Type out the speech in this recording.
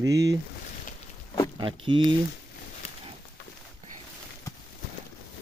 Ali, aqui.